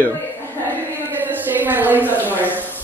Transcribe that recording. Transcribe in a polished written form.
I didn't even get to shave my legs up north.